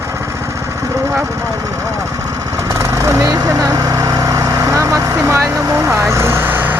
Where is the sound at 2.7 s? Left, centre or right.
Right.